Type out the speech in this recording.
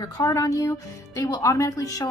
Your card on you, they will automatically show